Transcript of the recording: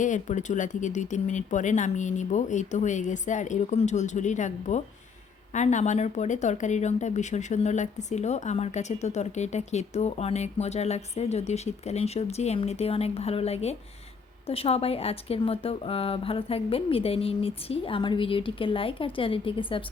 এরপরে চুলা থেকে 2-3 মিনিট পরে নামিয়ে নিব। এই তো হয়ে গেছে। আর এরকম ঝোলঝোলই রাখবো। আর নামানোর পরে তরকারির রঙটা ভীষণ সুন্দর লাগতেছিল। আমার কাছে তো তরকারিটা খেতেও অনেক মজা লাগছে, যদিও শীতকালীন সবজি এমনিতেই অনেক ভালো লাগে। তো সবাই আজকের মতো ভালো থাকবেন, বিদায় নিয়ে নিচ্ছি। আমার ভিডিওটিকে লাইক আর চ্যানেলটিকে সাবস্ক্রাইব।